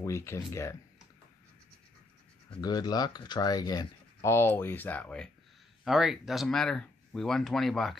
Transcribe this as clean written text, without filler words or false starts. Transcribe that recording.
We can get. Good luck. Try again. Always that way. All right, doesn't matter. We won 20 bucks.